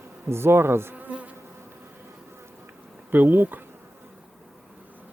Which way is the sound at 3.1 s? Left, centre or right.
Right.